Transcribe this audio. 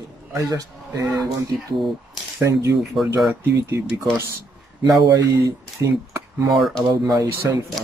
I just wanted to thank you for your activity because now I think more about myself.